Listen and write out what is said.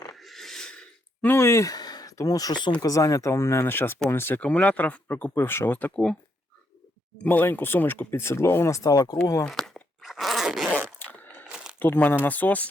Ну і тому що сумка зайнята у мене зараз повністю акумуляторів, прикупивши ось таку маленьку сумочку під сідло, вона стала кругла. Тут в мене насос.